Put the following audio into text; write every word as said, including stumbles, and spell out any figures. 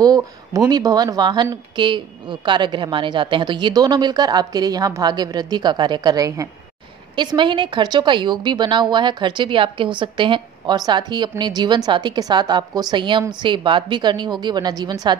वो भूमि, भवन, वाहन के कारक ग्रह माने जाते हैं। तो ये दोनों मिलकर आपके लिए यहाँ भाग्य वृद्धि का कार्य कर रहे हैं। इस महीने खर्चों का योग भी बना हुआ है, खर्चे भी आपके हो सकते हैं और साथ ही अपने जीवन साथी के साथ आपको संयम से बात भी करनी होगी, वरना जीवन साथी।